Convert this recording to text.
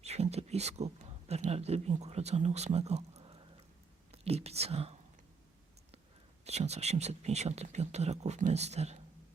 Święty biskup Bernard Dybing, urodzony 8 lipca 1855 roku w Münster.